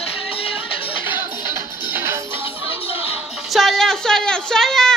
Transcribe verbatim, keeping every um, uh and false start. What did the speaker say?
Shaya, shaya, shaya.